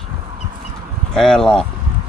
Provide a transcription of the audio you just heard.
Έλα.